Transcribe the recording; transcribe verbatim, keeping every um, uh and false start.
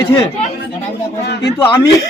কিন্তু আমি।